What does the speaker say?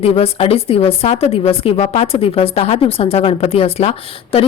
दिवस, 2.5 दिवस, 7 दिवस किंवा 5 दिवस, 10 दिवसांचा गणपती असला तरी.